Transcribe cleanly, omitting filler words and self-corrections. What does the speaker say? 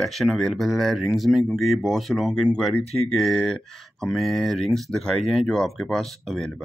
Collection available है rings में, क्योंकि ये बहुत से लोगों की इंक्वायरी थी कि हमें रिंग्स दिखाई जाएँ जो आपके पास अवेलेबल।